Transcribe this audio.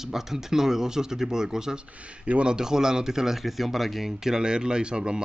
Bastante novedoso este tipo de cosas. Y bueno, os dejo la noticia en la descripción para quien quiera leerla y saber.